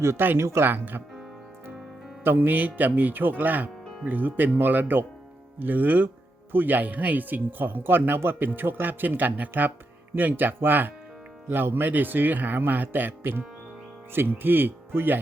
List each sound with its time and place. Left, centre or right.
0.3 s speech: right
0.7 s speech: right
2.2 s speech: right